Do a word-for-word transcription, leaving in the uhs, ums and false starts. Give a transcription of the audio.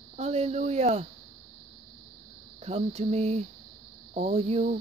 Alleluia. Come to me, all you.